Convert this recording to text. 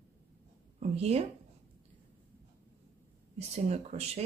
From here, we single crochet.